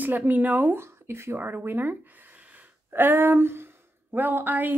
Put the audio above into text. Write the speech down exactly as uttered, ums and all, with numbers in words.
Let me know if you are the winner. Um, well, I.